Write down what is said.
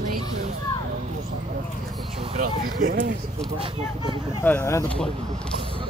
Ajde, ajde.